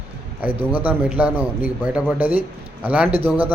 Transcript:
అది దొంగతనం ఎట్లానో నీకు బయటపడ్డది. అలాంటి దొంగతనం.